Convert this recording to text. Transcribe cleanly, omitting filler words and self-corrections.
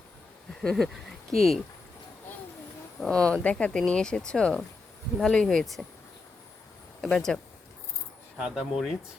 কি ও দেখাতে নিয়ে এসেছো, ভালোই হয়েছে। এবার যাও। সাদা মরিচ।